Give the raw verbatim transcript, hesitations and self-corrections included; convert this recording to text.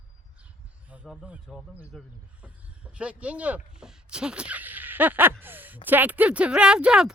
Azaldı mı çoğaldı mı biz de bilmiyoruz. Çek yengem. Çek. Çektim Tüfür amcam.